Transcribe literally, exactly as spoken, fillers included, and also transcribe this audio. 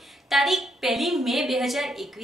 તારીખ પહેલી મે બે હજાર એકવીસ.